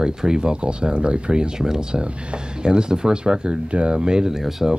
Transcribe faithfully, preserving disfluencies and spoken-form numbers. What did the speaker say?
Very pretty vocal sound, very pretty instrumental sound. And this is the first record uh, made in there, so.